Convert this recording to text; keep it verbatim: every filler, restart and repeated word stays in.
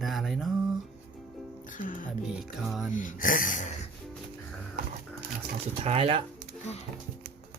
ดาอะไรเนาะ ค่ะ คาบีคอน อ่ะซองสุดท้ายแล้ว